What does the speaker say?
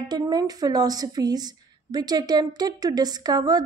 Enlightenment philosophies which attempted to discover